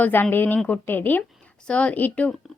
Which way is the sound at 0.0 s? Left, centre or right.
Left.